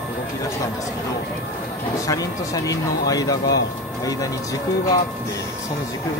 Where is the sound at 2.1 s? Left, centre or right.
Left.